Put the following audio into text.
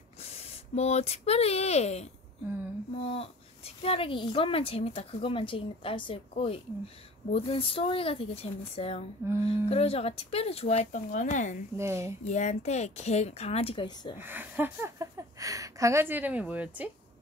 뭐 특별히 뭐 특별하게 이것만 재밌다 그것만 재밌다 할 수 있고 모든 스토리가 되게 재밌어요. 그리고 제가 특별히 좋아했던 거는 얘한테 개 강아지가 있어요. 강아지 이름이 뭐였지?